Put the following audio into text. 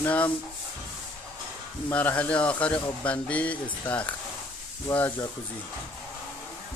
اینم مرحله آخر آببندی استخر و جاکوزی.